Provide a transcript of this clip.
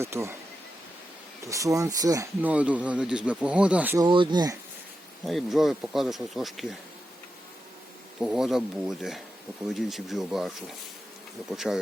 То сонце, ну, надіюсь, буде погода сьогодні. Ну і бджоли показують, що трошки погода буде. По поведінці бджіл бачу. Вже почали.